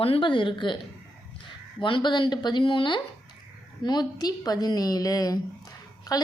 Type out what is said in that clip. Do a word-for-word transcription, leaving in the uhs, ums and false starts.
ஒன்பது இருக்குது. ஒன்பது இன்ட்டு பதிமூணு நூற்றி பதினேழு. கழி.